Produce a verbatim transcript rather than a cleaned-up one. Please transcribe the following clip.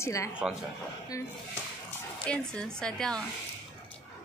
起来。拴起来。嗯，电池摔掉了。